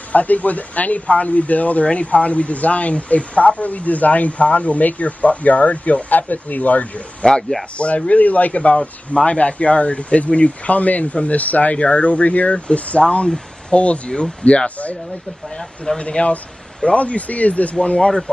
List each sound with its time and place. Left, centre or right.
0.1 s speech: left
7.2 s speech: centre
7.7 s speech: left
8.7 s speech: left
15.5 s speech: centre
16.0 s speech: left
17.8 s speech: left